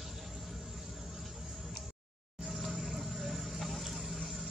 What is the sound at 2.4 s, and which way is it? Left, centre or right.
Vehicle, centre.